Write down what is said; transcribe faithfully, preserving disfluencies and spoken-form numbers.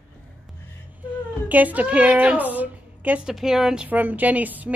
Guest appearance. Guest appearance from Jenny Smith.